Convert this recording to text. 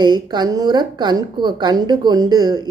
கண்ணுறக் கண்டுகொண்டு.